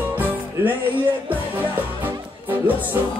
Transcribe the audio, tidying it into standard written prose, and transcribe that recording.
Lei è bella, lo so.